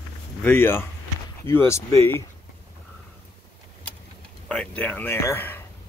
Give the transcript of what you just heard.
Via USB right down there.